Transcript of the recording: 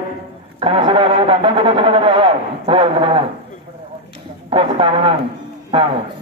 Karena sudah ada kantong, kita coba dari awal. Gimana? Pos keamanan. Nah.